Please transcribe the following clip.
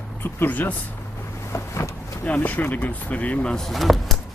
Tutturacağız. Yani şöyle göstereyim ben size.